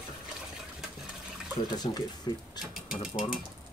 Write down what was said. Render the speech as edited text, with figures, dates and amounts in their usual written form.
so it doesn't get flicked on the bottom.